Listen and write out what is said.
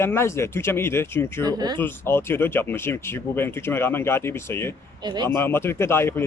Denmez de Türkçem iyiydi çünkü 36'ya 4 yapmışım ki bu benim Türkçeme rağmen gayet iyi bir sayı. Evet. Ama matematikte daha iyi.